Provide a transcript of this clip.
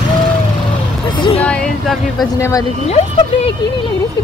Guys अभी बजने वाली थी। यार इसको ब्रेक ही नहीं लग रही।